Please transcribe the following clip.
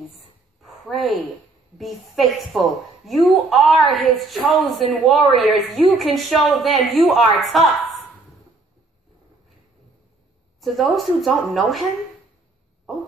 Pray. Be faithful. You are his chosen warriors. You can show them you are tough. To those who don't know him, oh,